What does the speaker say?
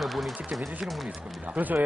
분이 직접 해주시는 분이 있을 겁니다. 그렇죠.